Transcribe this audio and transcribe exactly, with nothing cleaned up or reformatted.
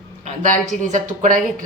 दालचिनीचा तुकडा घेतला.